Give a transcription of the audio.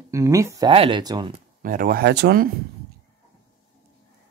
مفعلة، مروحة.